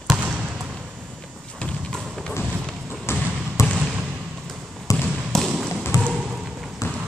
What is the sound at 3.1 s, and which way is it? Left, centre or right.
Trickle, left.